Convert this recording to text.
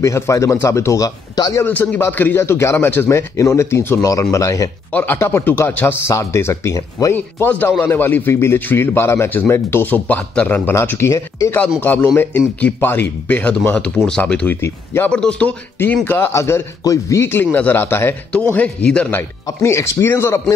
बेहद फायदेमंद साबित होगा। टालिया विल्सन की बात करी जाए तो 11 मैचेस में इन्होंने 309 रन बनाए हैं और अटापट्टू का अच्छा साथ दे सकती हैं। वहीं फर्स्ट डाउन आने वाली Phoebe Litchfield 12 matches में 272 रन बना चुकी है। एक आध मुकाबलों में इनकी पारी बेहद महत्वपूर्ण साबित हुई थी। यहां पर दोस्तों टीम का अगर कोई वीक लिंक नजर आता है तो वो है हीदर नाइट। अपनी एक्सपीरियंस और अपने